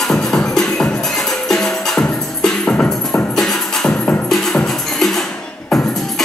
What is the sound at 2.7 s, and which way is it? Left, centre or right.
Music, left.